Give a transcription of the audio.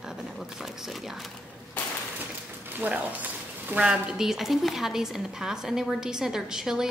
Oven, it looks like, so yeah. What else? Grabbed these. I think we've had these in the past and they were decent. They're chili.